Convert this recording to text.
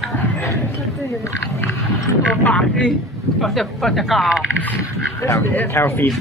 Cow feed.